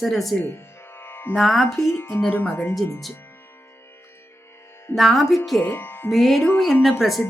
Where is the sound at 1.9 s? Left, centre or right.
Left.